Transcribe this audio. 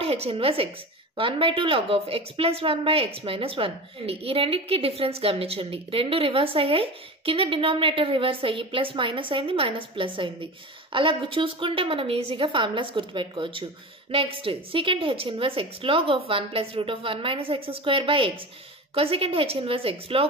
H inverse x 1 by 2 log of x plus 1 by x minus 1. ఈ రెండింటికి difference గమనించండి. రెండు రివర్స్ అయ్యాయి, కింద డినామినేటర్ రివర్స్ అయ్యి ప్లస్ మైనస్ అయింది, మైనస్ ప్లస్ అయింది. అలా చూసుకుంటే మనం ఈజీగా ఫార్ములాస్ గుర్తుపెట్టుకోవచ్చు. Next secant h inverse x log of 1 plus root of 1 minus x square by x, cosecant h inverse x log.